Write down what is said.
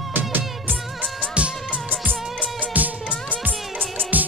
ये चार अक्षर प्यार के।